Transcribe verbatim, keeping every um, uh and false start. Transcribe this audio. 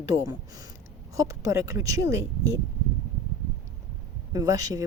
Дому. Хоп, переключили, і ваші.